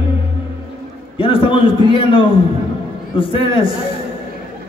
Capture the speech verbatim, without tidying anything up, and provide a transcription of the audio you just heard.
Ya nos estamos despidiendo de ustedes.